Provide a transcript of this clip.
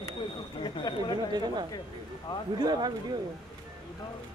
एक मिनट दे देना। वीडियो है भाई, वीडियो है।